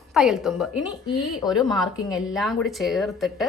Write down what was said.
തയ്യൽ തുമ്പ്. ഇനി ഈ ഒരു മാർക്കിംഗ് എല്ലാം കൂടി ചേർത്തിട്ട്